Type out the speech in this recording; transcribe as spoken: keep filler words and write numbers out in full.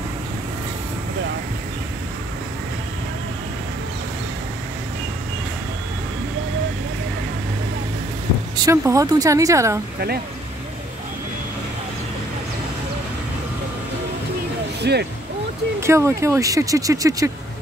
शिवम बहुत ऊंचा नहीं जा रहा। चले। Shit. क्या हुआ क्या हुआ? Shit shit shit shit shit.